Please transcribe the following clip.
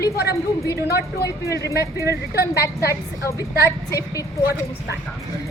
For a room, we do not know if we will return back that with that safety to our rooms back.